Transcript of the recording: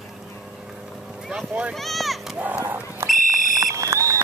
Down for it.